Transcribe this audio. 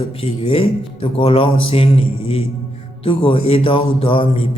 ဖြစ်၍ တကိုယ်လုံး အဆင်းနီ၏။ သူ့ကို ဧသောဟူသော အမည်